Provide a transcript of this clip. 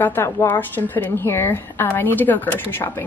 Got that washed and put in here. I need to go grocery shopping.